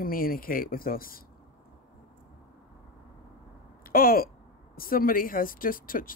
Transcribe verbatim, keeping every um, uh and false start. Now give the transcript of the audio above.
Communicate with us. Oh, somebody has just touched.